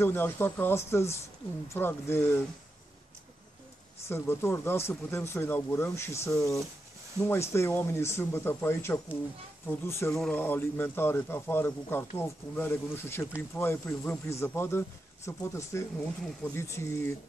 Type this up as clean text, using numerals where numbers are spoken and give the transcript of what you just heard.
Ne-a ajutat ca astăzi, în prag de sărbători, da, să putem să o inaugurăm și să nu mai stea oamenii sâmbătă pe aici cu produsele lor alimentare pe afară, cu cartofi, cu mere, cu nu știu ce, prin ploaie, prin vânt, prin zăpadă, să poată stea înăuntru în condiții.